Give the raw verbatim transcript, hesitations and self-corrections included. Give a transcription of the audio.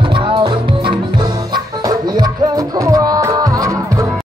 Now you can cry.